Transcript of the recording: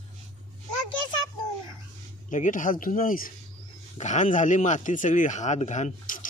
लगेच हात धुवून आला. लगेच हात धुवून आलीस? घाण झाले माती सगळी, हात घाण.